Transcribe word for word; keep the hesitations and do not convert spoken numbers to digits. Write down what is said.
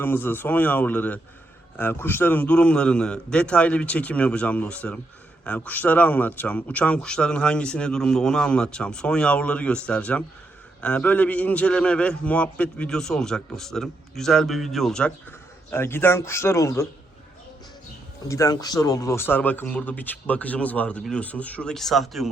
Son yavruları, e, kuşların durumlarını detaylı bir çekim yapacağım dostlarım. Yani kuşları anlatacağım. Uçan kuşların hangisi ne durumda onu anlatacağım. Son yavruları göstereceğim. E, Böyle bir inceleme ve muhabbet videosu olacak dostlarım. Güzel bir video olacak. E, Giden kuşlar oldu. Giden kuşlar oldu dostlar. Bakın burada bir çift bakıcımız vardı biliyorsunuz. Şuradaki sahte yumurta.